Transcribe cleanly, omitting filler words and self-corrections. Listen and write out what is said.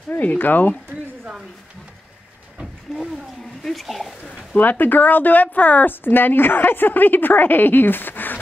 There you go. Bruises on me. I'm scared. Let the girl do it first, and then you guys will be brave.